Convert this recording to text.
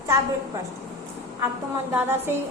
চা ব্রেকফাস্ট। আর তোমার দাদা সেই।